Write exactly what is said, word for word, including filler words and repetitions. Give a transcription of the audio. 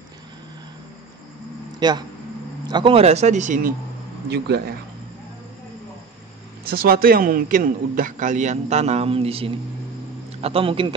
Ya, aku ngerasa di sini juga ya, sesuatu yang mungkin udah kalian tanam di sini, atau mungkin.